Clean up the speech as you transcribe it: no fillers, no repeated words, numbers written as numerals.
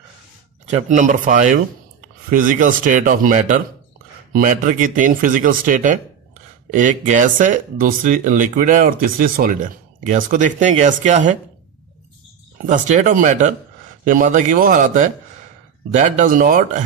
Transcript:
Chapter number 5, physical state of matter. Matter की तीन physical state है, एक गैस है, दूसरी लिक्विड है और तीसरी सॉलिड है। गैस को देखते हैं, गैस क्या है। The state of matter, ये मादा की वो हालत है that does not.